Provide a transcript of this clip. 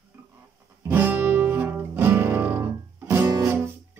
(no speech)